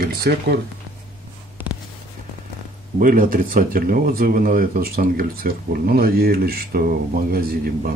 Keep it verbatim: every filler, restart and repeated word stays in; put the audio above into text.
Штангенциркуль. Были отрицательные отзывы на этот штангенциркуль, но надеялись, что в магазине.